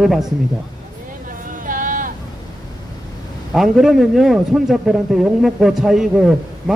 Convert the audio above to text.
받습니다. 안 그러면요, 손자뻘한테 욕먹고 차이고.